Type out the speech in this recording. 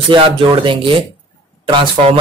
उसे आप जोड़ देंगे ट्रांसफार्मर।